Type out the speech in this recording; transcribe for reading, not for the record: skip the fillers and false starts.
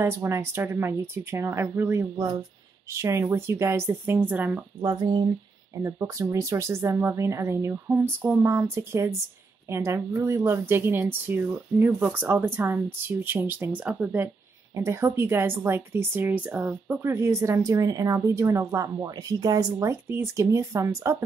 When I started my YouTube channel, I really love sharing with you guys the things that I'm loving and the books and resources that I'm loving as a new homeschool mom to kids. And I really love digging into new books all the time to change things up a bit. And I hope you guys like these series of book reviews that I'm doing, and I'll be doing a lot more. If you guys like these, give me a thumbs up.